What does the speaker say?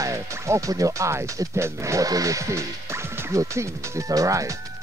Open your eyes and tell me, what do you see? You think this alright?